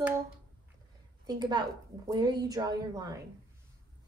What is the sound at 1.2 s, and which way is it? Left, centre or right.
A woman's voice, centre.